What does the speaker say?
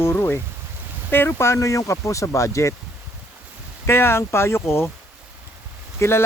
Eh. Pero paano yung kapos sa budget? Kaya ang payo ko, kilala.